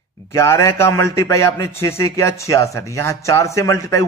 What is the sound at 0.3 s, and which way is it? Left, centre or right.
A man's voice, centre.